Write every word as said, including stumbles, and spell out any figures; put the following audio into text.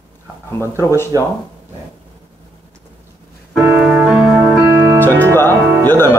한번 들어보시죠. 네. 전주가 여덟.